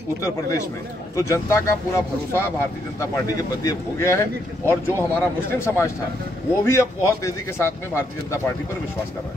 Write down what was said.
उत्तर प्रदेश में। तो जनता का पूरा भरोसा भारतीय जनता पार्टी के प्रति अब हो गया है और जो हमारा मुस्लिम समाज था वो भी अब बहुत तेजी के साथ में भारतीय जनता पार्टी पर विश्वास कर रहा है।